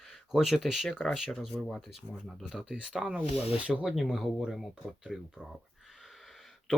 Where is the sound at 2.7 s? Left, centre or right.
Centre.